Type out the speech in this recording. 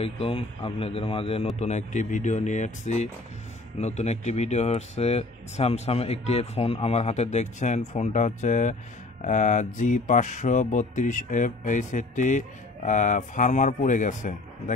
আলাইকুম, আপনাদের মাঝে নতুন একটি ভিডিও নিয়ে এসেছি। নতুন একটি ভিডিও হচ্ছে স্যামসাং একটি ফোন আমার হাতে দেখছেন। ফোনটা হচ্ছে G532F। এই সেটটি ফার্মার পড়ে গেছে।